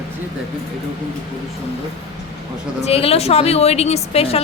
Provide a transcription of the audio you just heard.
দেখেন, এটাও কিন্তু খুবই সুন্দর, অসাধারণ। যেগুলো সবই ওয়েডিং স্পেশাল।